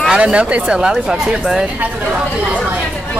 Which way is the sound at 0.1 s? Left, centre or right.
Centre.